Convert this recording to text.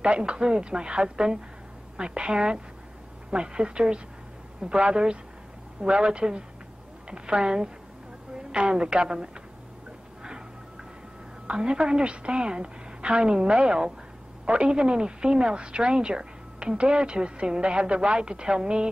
That includes my husband, my parents, my sisters, brothers, relatives, and friends, and the government. I'll never understand how any male or even any female stranger can dare to assume they have the right to tell me.